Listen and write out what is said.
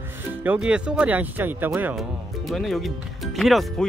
여기에 쏘가리 양식장이 있다고 해요. 보면은 여기 비닐하우스 보이죠?